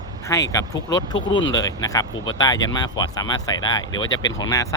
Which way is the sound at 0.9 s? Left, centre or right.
Left.